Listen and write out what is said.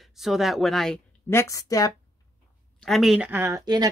so that when I next step, I mean, in a